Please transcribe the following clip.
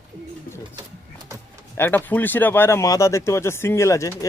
একটা ফুলশিরা পায়রা মাদা দেখতে পাচ্ছ, সিঙ্গেল আছে।